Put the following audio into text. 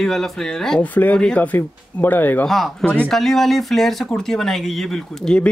वाला फ्लेयर है और फ्लेयर भी काफी बड़ा आएगा। हाँ, और ये कली वाली फ्लेयर से कुर्ती बनाई गई है बिल्कुल। ये भी।